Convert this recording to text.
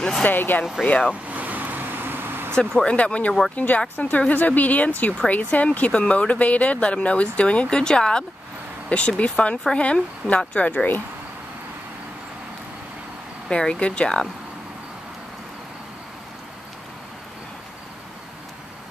This day again for you. It's important that when you're working Jackson through his obedience, you praise him, keep him motivated, let him know he's doing a good job. This should be fun for him, not drudgery. Very good job.